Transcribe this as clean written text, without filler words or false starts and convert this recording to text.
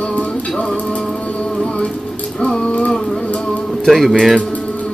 I'll tell you, man.